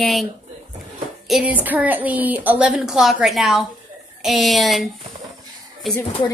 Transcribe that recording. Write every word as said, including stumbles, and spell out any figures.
Gang. It is currently eleven o'clock right now, and is it recording?